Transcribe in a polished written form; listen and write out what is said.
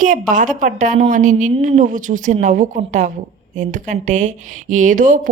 బాధపడ్డాను అని నిన్ను నువ్వు చూసి నవ్వుకుంటావు. ఎందుకంటే ఏదో.